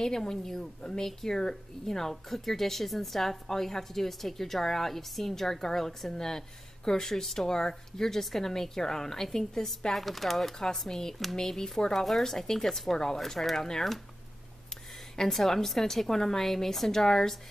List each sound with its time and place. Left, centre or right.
0.0 s a woman's voice: centre
9.9 s speech: centre
10.9 s a woman's voice: centre
15.1 s a woman's voice: centre